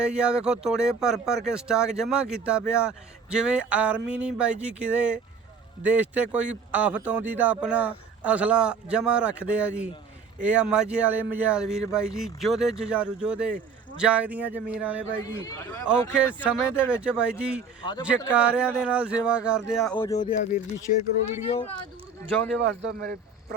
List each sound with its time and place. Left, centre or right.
0.0 s speech: centre
15.1 s a man's voice: centre
16.1 s speech: centre
20.0 s speech: centre
22.5 s speech: right